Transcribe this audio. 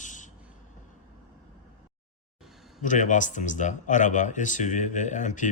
Buraya bastığımızda araba, SUV ve MPV.